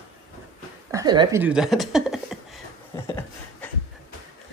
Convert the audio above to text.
I you do that.